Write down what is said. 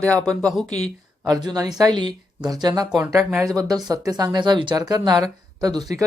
आपण पाहू की अर्जुन आणि सायली घरच्यांना कॉन्ट्रॅक्ट मॅरेजबद्दल सत्य सांगण्याचा विचार करणार, तर दुसरीकडे.